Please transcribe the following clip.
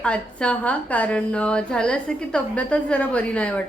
आजचा हा, कारण झालं असं की तब्येतच जरा बरी नाही वाटत.